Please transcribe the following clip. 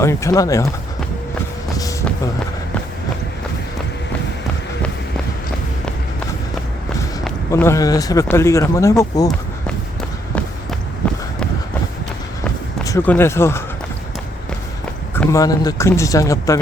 마음이 편하네요. 오늘 새벽 달리기를 한번 해보고 출근해서 근무하는데 큰 지장이 없다면.